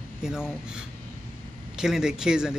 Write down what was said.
You know, killing their kids and